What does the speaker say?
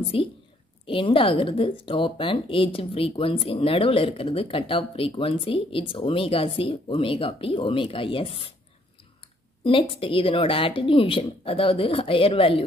End ஆகிறது stop and edge frequency, நடுவில் இருக்கிறது cut off frequency. It's omega C, omega P, omega S. Next இதனோட attenuation, அதாவது higher value.